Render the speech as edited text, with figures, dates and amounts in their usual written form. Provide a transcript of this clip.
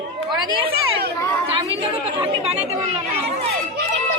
ওরা দিয়েছে চাউমিনটা তো ঠাম্মি বানাইতে পারলো না।